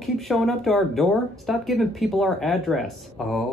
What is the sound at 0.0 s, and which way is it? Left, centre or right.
Speech, centre.